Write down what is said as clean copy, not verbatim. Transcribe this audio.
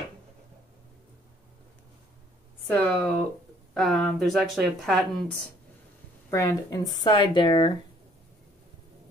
So there's actually a patent brand inside there.